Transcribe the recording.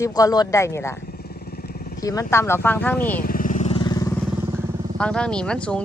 10 กว่ารถได้นี่ล่ะ ที่มันต่ำแล้วฝั่งทางนี้ ฝั่งทางนี้มันสูง